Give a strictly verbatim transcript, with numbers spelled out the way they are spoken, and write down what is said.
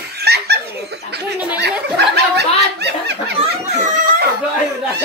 Sure naman yan. Bad!